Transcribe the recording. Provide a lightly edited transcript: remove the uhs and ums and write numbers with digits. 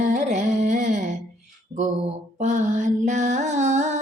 Gopala.